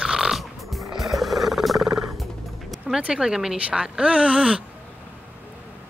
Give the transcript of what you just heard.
I'm gonna take like a mini shot. Ugh.